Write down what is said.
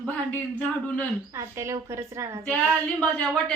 भांडी झाडून. आता लवकरच राहणार. त्या लिंबाच्या वाट्या.